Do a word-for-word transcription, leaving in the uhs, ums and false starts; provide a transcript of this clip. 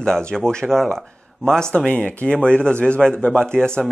Já vou chegar lá. Mas também aqui a maioria das vezes vai, vai bater essa.